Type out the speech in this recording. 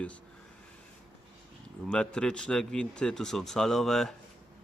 Jest metryczne gwinty, tu są calowe.